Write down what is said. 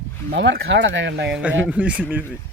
মামার খাওয়াটা দেখেন না। নিছি নিছি।